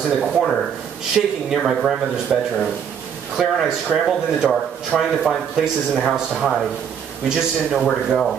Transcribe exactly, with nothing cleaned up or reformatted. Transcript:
In the corner, shaking near my grandmother's bedroom. Claire and I scrambled in the dark, trying to find places in the house to hide. We just didn't know where to go.